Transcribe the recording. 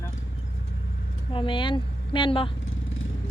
บ่แม่น แม่นบ่